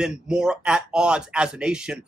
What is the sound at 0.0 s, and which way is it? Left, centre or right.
A man's voice, centre.